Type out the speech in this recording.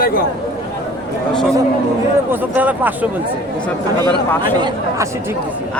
দর্শক 75,500 বলছে। 75,500। 80 ঠিক দিছি।